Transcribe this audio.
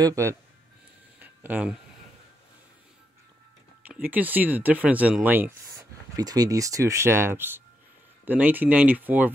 But you can see the difference in length between these two shafts. The 1994